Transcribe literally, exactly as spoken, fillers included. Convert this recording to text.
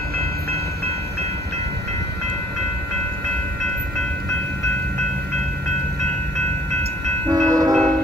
(no speech)